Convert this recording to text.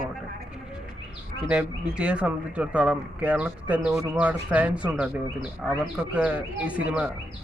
പിന്നെ വിജയെ സംബന്ധിച്ചിടത്തോളം കേരളത്തിൽ തന്നെ ഒരുപാട് ഫാൻസുണ്ട് അദ്ദേഹത്തിന്. അവർക്കൊക്കെ ഈ സിനിമ.